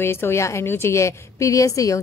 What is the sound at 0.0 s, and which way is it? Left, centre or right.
A woman's voice, left.